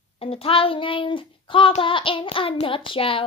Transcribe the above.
And the title named Carver in a Nutshell.